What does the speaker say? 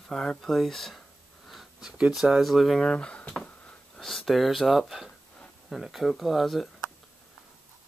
Fireplace. It's a good sized living room. Stairs up and a coat closet.